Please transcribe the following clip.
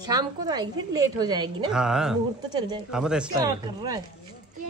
शाम को तो आएगी, फिर लेट हो जाएगी ना। हाँ। मुहूर्त तो चल जाएगा। हम तो इस टाइम क्या कर रहा है?